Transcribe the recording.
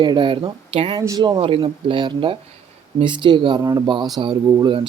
ആയിരുന്നു. കാൻസലോ എന്ന് പറയുന്ന പ്ലെയറിന്റെ മിസ്റ്റേക്ക് കാരണമാണ് ബാഴ്സ ആ ഒരു ഗോൾ.